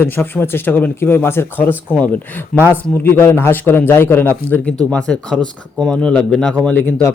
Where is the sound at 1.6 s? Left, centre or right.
Left.